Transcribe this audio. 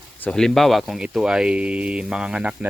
So halimbawa kung ito ay manganganak na.